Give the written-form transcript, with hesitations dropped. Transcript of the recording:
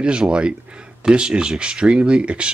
Is light. This is extremely